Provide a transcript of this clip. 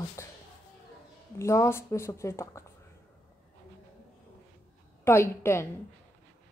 Last में सबसे ताकतवर टाइटन।